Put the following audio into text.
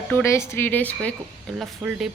2 days 3 days ಬೇಕು ಎಲ್ಲ full deep.